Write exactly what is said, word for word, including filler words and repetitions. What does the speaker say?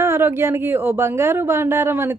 ఆరోగ్యానికి ఓ బంగారు బండారం అని.